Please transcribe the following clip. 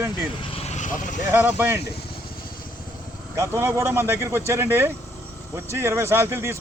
అండి. అతను బీహార్ అబ్బాయి అండి. గతంలో కూడా మన దగ్గరికి వచ్చారండి. వచ్చి 20 సాల్తీలు.